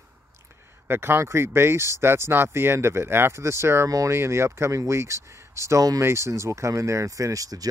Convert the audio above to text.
That concrete base, that's not the end of it. After the ceremony in the upcoming weeks, stonemasons will come in there and finish the job.